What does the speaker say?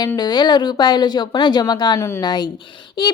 2,000 రూపాయల చొప్పున జమ కానున్నాయి. ఈ